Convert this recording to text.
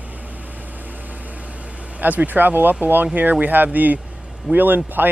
As we travel up along here, we have the Whelen